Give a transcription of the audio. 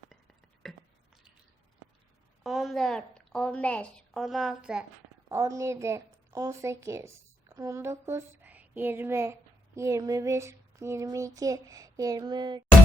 14, 15, 16, 17, 18, 19, 20, 21, 22, 23.